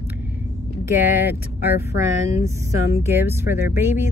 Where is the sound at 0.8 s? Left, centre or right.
Centre.